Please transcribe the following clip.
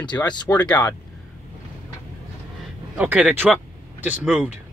Into. I swear to God. Okay, the truck just moved.